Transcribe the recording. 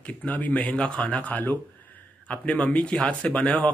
कितना भी महंगा खाना खा लो, अपने मम्मी की हाथ से बनाया हुआ।